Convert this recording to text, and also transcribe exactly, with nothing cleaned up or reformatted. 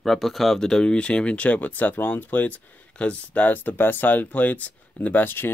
replica of the W W E Championship with Seth Rollins plates, 'cause that's the best sided plates and the best champ.